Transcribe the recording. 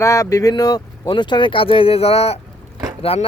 বিভিন্ন অনুষ্ঠানের কাজে যে যারা রান্না।